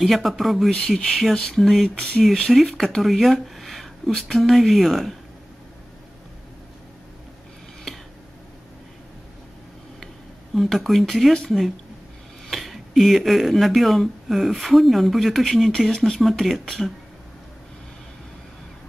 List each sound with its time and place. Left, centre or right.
0.0 s speech: centre
1.3 s speech: centre
1.6 s speech: centre
2.0 s speech: centre
2.5 s speech: centre
10.5 s speech: centre
12.4 s speech: centre